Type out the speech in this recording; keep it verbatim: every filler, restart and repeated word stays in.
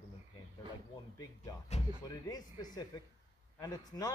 Them in paint. They're like one big dot. But it is specific, and it's not.